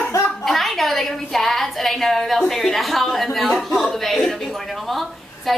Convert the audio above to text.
And I know they're gonna be dads, and I know they'll figure it out, and they'll hold the baby and it'll be more normal. So I